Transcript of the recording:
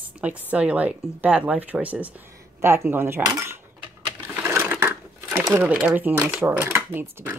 Like cellulite, bad life choices. That can go in the trash. Like literally everything in the store needs to be.